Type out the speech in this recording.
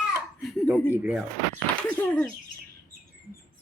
ตบอีกแล้ว